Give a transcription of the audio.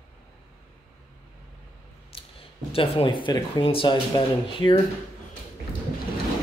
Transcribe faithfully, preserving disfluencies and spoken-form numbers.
Definitely fit a queen size bed in here.